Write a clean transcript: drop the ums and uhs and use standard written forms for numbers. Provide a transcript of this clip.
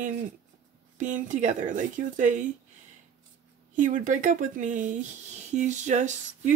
Being together. Like, he would say he would break up with me. He's just